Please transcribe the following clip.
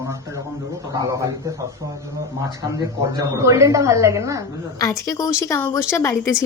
যখন দেবো তখন কালো কালিতে সবসময় জন্য মাঝখান দিয়ে কবজা করে। গোল্ডেনটা ভালো লাগে না? আজকে কৌশিকী অমাবস্যা বাড়িতে ছিল।